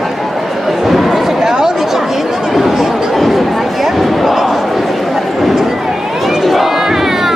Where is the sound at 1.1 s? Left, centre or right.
Centre.